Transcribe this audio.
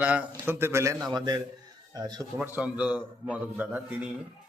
শুনতে পেলেন আমাদের সুকুমার চন্দ্র মদক দাদা, তিনি।